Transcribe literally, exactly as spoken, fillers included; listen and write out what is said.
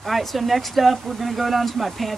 Alright, so next up, we're gonna go down to my pants.